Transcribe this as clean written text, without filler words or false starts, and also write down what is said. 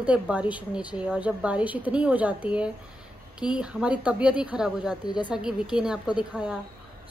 बारिश होनी चाहिए। और जब बारिश इतनी हो जाती है कि हमारी तबीयत ही ख़राब हो जाती है, जैसा कि विकी ने आपको दिखाया।